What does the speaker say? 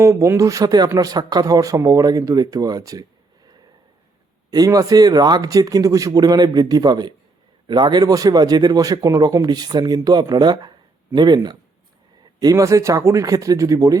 বন্ধুর সাথে আপনার সাক্ষাৎ হওয়ার সম্ভাবনা কিন্তু দেখতে পাওয়া যাচ্ছে। এই মাসে রাগ জেদ কিন্তু কিছু পরিমাণে বৃদ্ধি পাবে। রাগের বসে বা জেদের বসে কোনো রকম ডিসিশান কিন্তু আপনারা নেবেন না। এই মাসে চাকুরির ক্ষেত্রে যদি বলি,